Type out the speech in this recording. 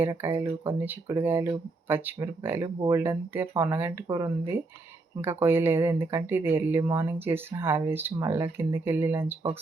బీరకాయలు, కొన్ని చిక్కుడుకాయలు, పచ్చిమిరపకాయలు బోల్డంతే పొన్నగంటి కూర ఉంది. ఇంకా కొయ్యలేదు, ఎందుకంటే ఇది ఎర్లీ మార్నింగ్ చేసిన హార్వెస్ట్. మళ్ళీ కిందకి వెళ్ళి లంచ్ బాక్స్.